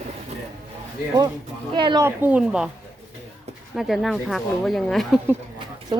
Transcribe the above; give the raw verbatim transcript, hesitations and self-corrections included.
โอ้แกรอปูนบ่ น่าจะนั่งพักหรือว่ายังไง